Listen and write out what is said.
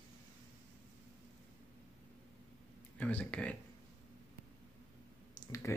It was a good, good.